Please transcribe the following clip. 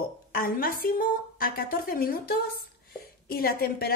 Al máximo a 14 minutos y la temperatura.